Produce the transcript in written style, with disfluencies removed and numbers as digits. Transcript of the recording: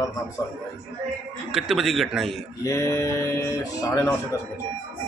हादसा हुआ है। कितने बजे की घटना है ये? ये 9:30 से 10 बजे।